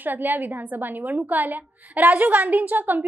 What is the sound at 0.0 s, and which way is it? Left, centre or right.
A woman's voice, right.